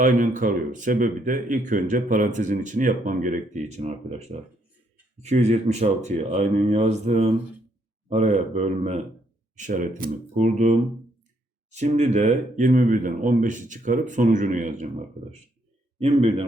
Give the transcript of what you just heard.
Aynen kalıyor. Sebebi de ilk önce parantezin içini yapmam gerektiği için arkadaşlar. 276'yı aynen yazdım. Araya bölme işaretimi kurdum. Şimdi de 21'den 15'i çıkarıp sonucunu yazacağım arkadaşlar. 21'den